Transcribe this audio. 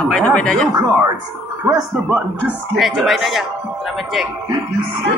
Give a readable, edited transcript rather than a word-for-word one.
Apa itu bedanya? No cards, press the button to skip Cobain aja Ultraman Jack. If you skip